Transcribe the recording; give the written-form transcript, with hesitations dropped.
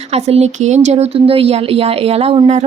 అసలు నీకేం జరుగుతుందో, ఎలా ఉన్నారు?